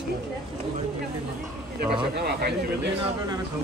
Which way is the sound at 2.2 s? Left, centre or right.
Right.